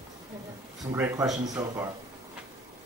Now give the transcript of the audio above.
Some great questions so far.